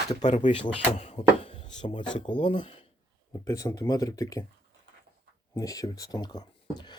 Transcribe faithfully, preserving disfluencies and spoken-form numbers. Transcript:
Тепер вийшло, що от сама ця колона на п'ять сантиметрів таки нижче від станка.